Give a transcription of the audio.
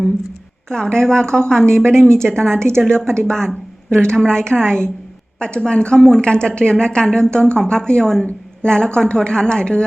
กล่าวได้ว่าข้อความนี้ไม่ได้มีเจตนาที่จะเลือกปฏิบัติ หรือทำร้ายใคร ปัจจุบันข้อมูลการจัดเตรียมและการเริ่มต้นของภาพยนตร์ และละครโทรทัศน์หลายเรื่อง